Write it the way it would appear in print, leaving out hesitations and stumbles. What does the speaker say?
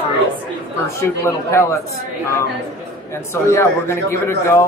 for shooting little pellets. And so, yeah, we're going to give it a go.